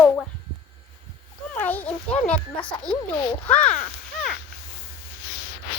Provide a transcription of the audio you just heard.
Kung may internet ba sa inyo? Ha? Ha?